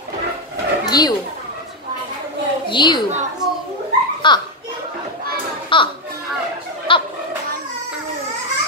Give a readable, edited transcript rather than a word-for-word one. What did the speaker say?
U U. A. A. Up.